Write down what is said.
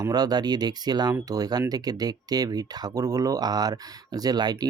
আমরাও দাঁড়িয়ে দেখছিলাম। তো এখান থেকে দেখতে ঠাকুরগুলো আর যে লাইটিং।